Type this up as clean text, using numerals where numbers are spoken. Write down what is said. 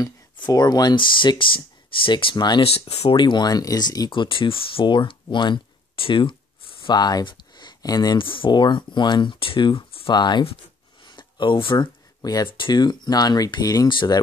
4166 minus 41 is equal to 4125. And then 4125 over, we have two non-repeating, so that